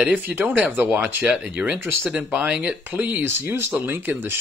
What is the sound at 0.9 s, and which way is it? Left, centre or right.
Speech, centre.